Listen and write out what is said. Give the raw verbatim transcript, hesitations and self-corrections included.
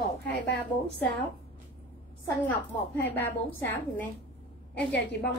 Một hai ba bốn sáu. Xanh ngọc một hai ba bốn sáu dùm em. Em chào chị Bông.